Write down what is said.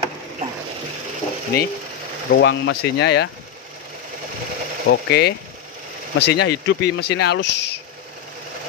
Nah, ini ruang mesinnya ya. Oke, mesinnya hidup, mesinnya halus.